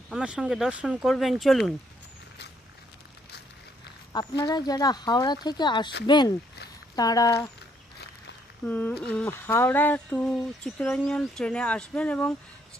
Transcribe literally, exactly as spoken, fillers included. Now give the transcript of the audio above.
আমার সঙ্গে দর্শন করবেন, চলুন। আপনারা যারা হাওড়া থেকে আসবেন তারা হাওড়া টু চিত্তরঞ্জন ট্রেনে আসবেন এবং।